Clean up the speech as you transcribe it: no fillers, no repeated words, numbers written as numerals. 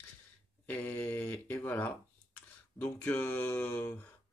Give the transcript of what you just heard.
Et voilà. Donc,